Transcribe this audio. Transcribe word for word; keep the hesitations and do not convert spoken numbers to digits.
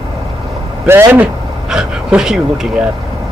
Ben! What are you looking at?